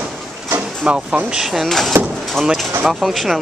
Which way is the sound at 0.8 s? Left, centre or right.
Right.